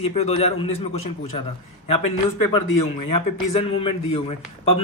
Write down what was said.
ये पे 2019 में क्वेश्चन पूछा था। यहाँ पे न्यूज़पेपर दिए हुए हैं, यहाँ पे पीजेंट मूवमेंट दिए हुए हैं।